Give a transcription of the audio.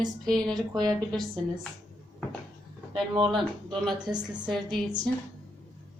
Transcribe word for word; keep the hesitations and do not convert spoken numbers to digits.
Peyniri koyabilirsiniz. Benim oğlan domatesli sevdiği için.